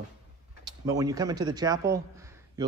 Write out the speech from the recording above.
But when you come into the chapel, you'll